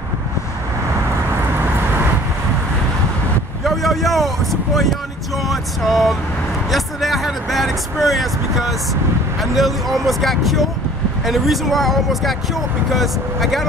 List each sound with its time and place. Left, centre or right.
1.3 s vehicle: right
3.6 s vehicle: centre
5.5 s speech: centre